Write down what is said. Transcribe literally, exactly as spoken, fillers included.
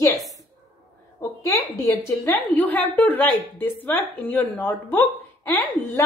Yes. Okay, dear children, you have to write this work in your notebook and learn.